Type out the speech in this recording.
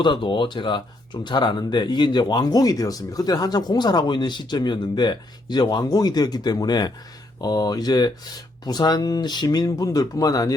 보다도 제가 좀 잘 아는데 이게 이제 완공이 되었습니다. 그때는 한참 공사를 하고 있는 시점이었는데 이제 완공이 되었기 때문에 이제 부산 시민분들뿐만 아니라.